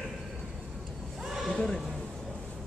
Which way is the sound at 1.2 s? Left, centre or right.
Centre.